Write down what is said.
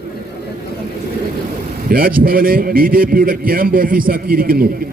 രാജ്ഭവനെ BJPയുടെ camp ഓഫീസാക്കിയിരിക്കുന്നു.